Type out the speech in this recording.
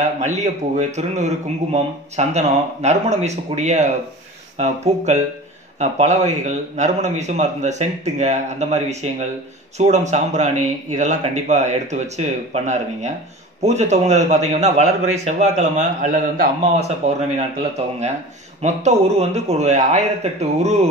மல்லிகைப்பூவு, திருநூறு, குங்குமம், சந்தனம், நறுமணம் வீசக்கூடிய பூக்கள், பல வகைகள், நறுமணம் வீசும் அந்த சென்ட்டுங்க, அந்த மாதிரி விஷயங்கள், சூடம், சாம்பிராணி இதெல்லாம் கண்டிப்பாக எடுத்து வச்சு பண்ண ஆரம்பிங்க. பூஜை துவங்குறது பார்த்தீங்கன்னா வளர்பிறை செவ்வாய்க்கிழமை அல்லது வந்து அமாவாசை பௌர்ணமி நாட்களில் துவங்க. மொத்த உரு வந்து ஒரு 1008 உரு.